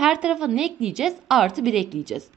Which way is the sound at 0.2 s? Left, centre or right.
Centre.